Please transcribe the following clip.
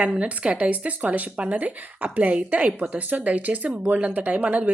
10 minutes కేటాయిస్తే scholarship అన్నది apply అయితే అయిపోతుంది. సో దయచేసి బోల్డ్ అంత టైం అన్నది.